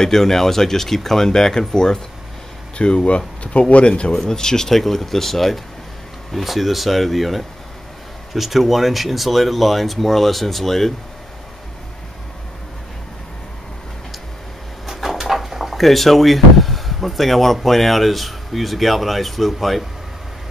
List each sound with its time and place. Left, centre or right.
0.0 s speech: centre
2.8 s speech: left
3.5 s speech: left
4.2 s speech: left
4.7 s speech: centre
14.9 s speech: centre